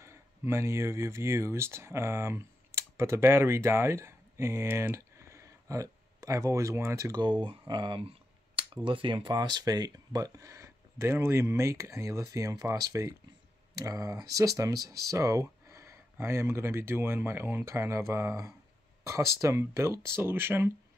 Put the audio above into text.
many of you have used, but the battery died, and I've always wanted to go lithium phosphate, but they don't really make any lithium phosphate systems, so I am going to be doing my own kind of custom built solution.